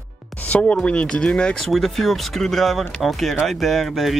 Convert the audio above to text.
So what we need to do next with a Phillips screwdriver, okay, right there, there